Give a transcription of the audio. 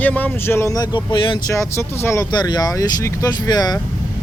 Nie mam zielonego pojęcia, co to za loteria. Jeśli ktoś wie,